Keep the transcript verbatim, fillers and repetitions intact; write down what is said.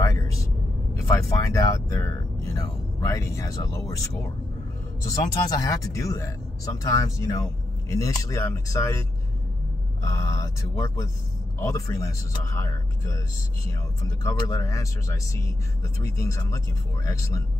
Writers if I find out their, you know, writing has a lower score. So sometimes I have to do that. Sometimes, you know, initially I'm excited uh, to work with all the freelancers I hire because, you know, from the cover letter answers, I see the three things I'm looking for: excellent.